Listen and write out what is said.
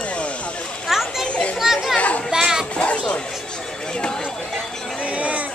I don't think he's allowed to have a bat.